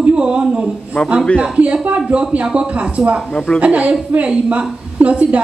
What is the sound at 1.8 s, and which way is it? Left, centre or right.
A woman's voice, right.